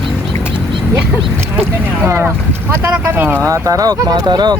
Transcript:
Matarok kami. Matarok, matarok.